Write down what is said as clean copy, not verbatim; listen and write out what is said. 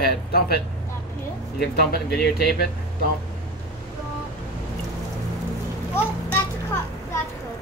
Ahead, dump it. Dump here. You can dump it and videotape it. Dump. Oh, that's a cup. That's cool.